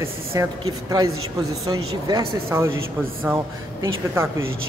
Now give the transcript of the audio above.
Esse centro que traz exposições, diversas salas de exposição, tem espetáculos de